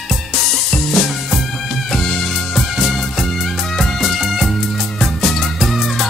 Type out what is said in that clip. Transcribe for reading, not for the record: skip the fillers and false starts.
(no speech)